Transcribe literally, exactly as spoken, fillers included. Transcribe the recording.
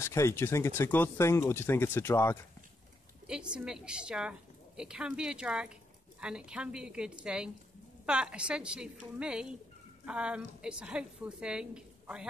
Kate, do you think it's a good thing or do you think it's a drag? It's a mixture. It can be a drag and it can be a good thing, but essentially for me, um, it's a hopeful thing. I